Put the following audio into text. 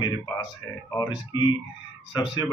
मेरे पास है और इसकी सबसे।